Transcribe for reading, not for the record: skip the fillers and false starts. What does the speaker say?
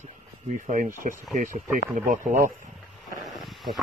We find it's just a case of taking the bottle off.